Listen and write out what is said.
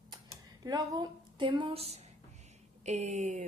Logo temos.